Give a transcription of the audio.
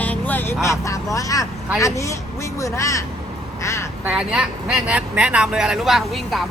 งด้วย X Max 300อ่ะ ใคร อันนี้วิ่ง15,000 แต่อันเนี้ยแม่งแนะนำเลยอะไรรู้ป่ะวิ่ง